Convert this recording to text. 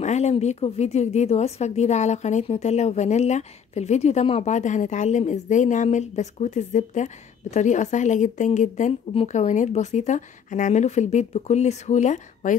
أهلا بيكم في فيديو جديد ووصفه جديدة على قناة نوتيلا وفانيلا. في الفيديو ده مع بعض هنتعلم إزاي نعمل بسكوت الزبدة بطريقة سهلة جدا جدا وبمكونات بسيطة، هنعمله في البيت بكل سهولة.